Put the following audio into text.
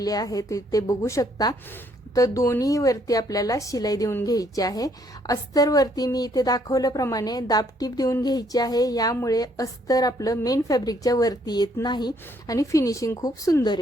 आहे ते बघू शकता. तर दोन्हीवरती आपल्याला शिलाई देऊन घ्यायची आहे. अस्तरवरती मी इथे दाखवल्याप्रमाणे दाबटीप देऊन घ्यायची आहे. यामुळे अस्तर आपलं मेन फॅब्रिकच्या वरती येत नाही आणि फिनिशिंग खूप सुंदर.